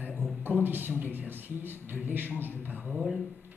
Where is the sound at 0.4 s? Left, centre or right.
Right.